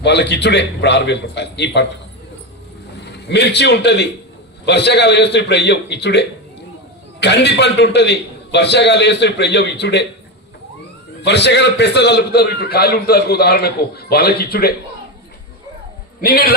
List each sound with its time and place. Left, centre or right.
0.0 s a man's voice: left
3.2 s a man's voice: left
11.2 s a man's voice: left
16.2 s heart sounds: left